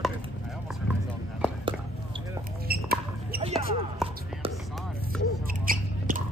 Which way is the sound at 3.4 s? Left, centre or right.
Centre.